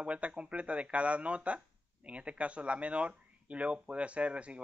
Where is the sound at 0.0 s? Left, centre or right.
Right.